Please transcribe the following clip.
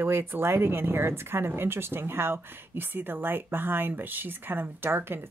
The way it's lighting in here, it's kind of interesting how you see the light behind, but she's kind of darkened.